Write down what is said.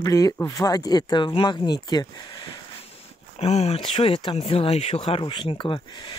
Рублей в Магните. Вот, что я там взяла еще хорошенького?